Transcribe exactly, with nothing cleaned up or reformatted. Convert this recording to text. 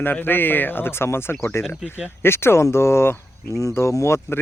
Three ಅದಕ್ಕೆ ಸಂಬಂಧಿಸಿ ಕೊಟ್ಟಿದ್ರಿ. N P K. ಎಷ್ಟು ಒಂದು ಒಂದು ಮೂವತ್ತರಿಂದ.